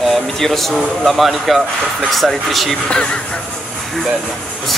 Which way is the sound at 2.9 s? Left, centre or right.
Centre.